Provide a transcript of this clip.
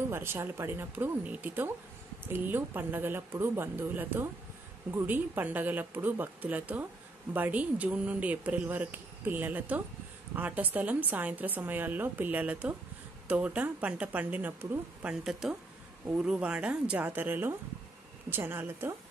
వర్షాలు పడినప్పుడు నీటితో, ఇల్లు పండగలప్పుడు బంధువులతో, గుడి పండగలప్పుడు భక్తులతో, బడి జూన్ నుండి ఏప్రిల్ వరకు పిల్లలతో, ఆట స్థలం సాయంత్రం సమయాల్లో పిల్లలతో, తోట పంట పండినప్పుడు పంటతో, ఊరువాడ జాతరలో జనాలతో.